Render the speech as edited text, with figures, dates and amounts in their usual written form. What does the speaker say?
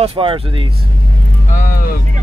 Crossfires are these?